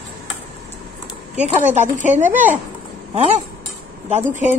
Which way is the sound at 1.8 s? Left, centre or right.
Right.